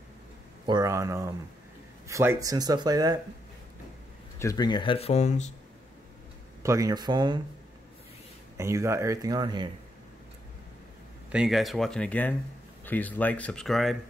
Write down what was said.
or on flights and stuff like that. Just bring your headphones, plug in your phone, and you got everything on here. Thank you guys for watching again. Please like, subscribe.